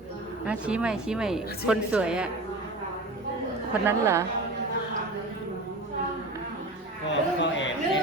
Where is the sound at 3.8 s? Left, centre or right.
Centre.